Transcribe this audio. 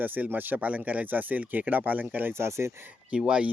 असेल, मत्स्यपालन करायचं असेल, खेकडा पालन करायचं असेल किंवा.